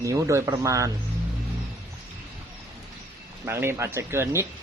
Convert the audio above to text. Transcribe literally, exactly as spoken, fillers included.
นิ้วโดยประมาณ บางเล่มอาจจะเกินนิด